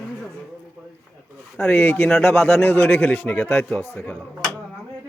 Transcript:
আরে এই কিনাটা বাধা নিয়ে জোরে খেলিস নাকি, তাই তো আসছে খেলা।